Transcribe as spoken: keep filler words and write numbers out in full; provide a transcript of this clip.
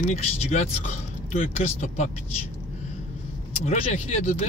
Nikšić Gacko, to je Krsto Papić. Rođen hiljadu.